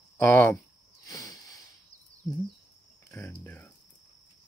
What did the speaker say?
And.